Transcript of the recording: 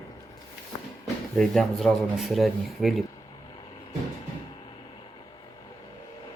Перейдемо зразу на середні хвилі.